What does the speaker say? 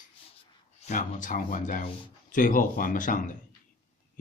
然后偿还债务，最后还不上的。